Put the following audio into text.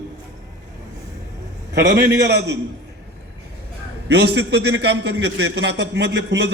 खडा नाही निघाला अजून. व्यवस्थित पद्धतीने काम करून घेतलंय, पण आता मधले फुलं.